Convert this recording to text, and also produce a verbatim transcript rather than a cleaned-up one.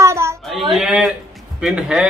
भाई ये पिन है।